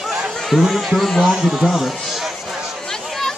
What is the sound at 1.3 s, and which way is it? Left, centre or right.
Speech, centre.